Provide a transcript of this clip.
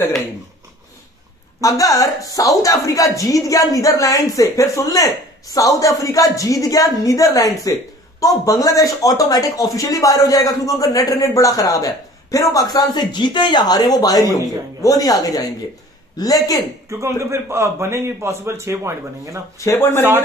लग रहे हैं। अगर साउथ अफ्रीका जीत गया नीदरलैंड से, फिर सुन ले, साउथ अफ्रीका जीत गया नीदरलैंड से तो बांग्लादेश ऑटोमेटिक ऑफिशियली बाहर हो जाएगा, क्योंकि उनका net run rate बड़ा खराब है। फिर वो पाकिस्तान से जीते या हारे वो बाहर ही होंगे, वो नहीं आगे जाएंगे। लेकिन क्योंकि उनके फिर बनेंगे पॉसिबल 6 पॉइंट बनेंगे ना, 6 पॉइंट बनेंगे।